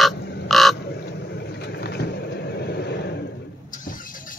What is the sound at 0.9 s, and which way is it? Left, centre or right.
Vehicle, left.